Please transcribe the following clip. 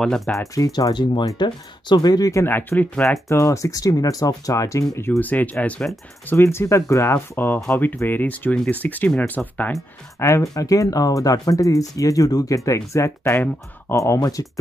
A battery charging monitor, so where you can actually track the 60 minutes of charging usage as well. So we'll see the graph how it varies during the 60 minutes of time. And again, the advantage is here you do get the exact time how much it